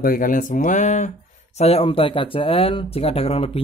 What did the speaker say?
Bagi kalian semua, saya Om Tai KCN. Jika ada kurang lebih.